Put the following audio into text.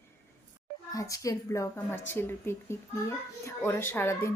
আজকের ব্লগ আমার ছেলের পিকনিক নিয়ে। ওরা সারাদিন।